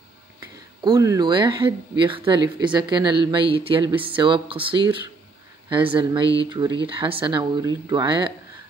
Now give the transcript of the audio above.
كل واحد بيختلف. إذا كان الميت يلبس ثواب قصير، هذا الميت يريد حسنة ويريد دعاء.